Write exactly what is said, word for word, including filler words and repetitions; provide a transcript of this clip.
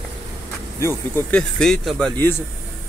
Viu? Ficou perfeita a baliza.